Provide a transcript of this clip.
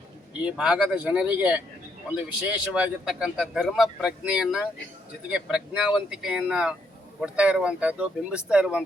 ಈ ಭಾಗದ ಜನರಿಗೆ ಒಂದು ವಿಶೇಷವಾಗಿರ್ತಕ್ಕಂಥ ಧರ್ಮ ಪ್ರಜ್ಞೆಯನ್ನು ಜೊತೆಗೆ ಪ್ರಜ್ಞಾವಂತಿಕೆಯನ್ನು ಕೊಡ್ತಾ ಇರುವಂಥದ್ದು, ಬಿಂಬಿಸ್ತಾ ಇರುವಂಥದ್ದು.